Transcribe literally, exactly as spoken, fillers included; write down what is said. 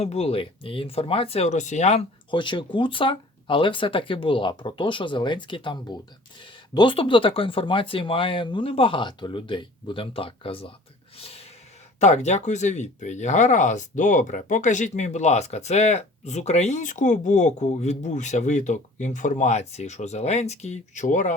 Були. І інформація у росіян, хоч і куца, але все-таки була про те, що Зеленський там буде. Доступ до такої інформації має, ну, небагато людей, будемо так казати. Так, дякую за відповіді. Гаразд, добре. Покажіть мені, будь ласка, це з українського боку відбувся виток інформації, що Зеленський вчора.